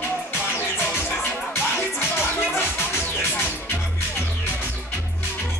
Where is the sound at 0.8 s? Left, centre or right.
Left.